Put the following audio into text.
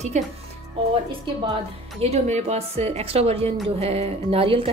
ठीक है। और इसके बाद ये जो मेरे पास एक्स्ट्रा वर्जिन जो है नारियल का।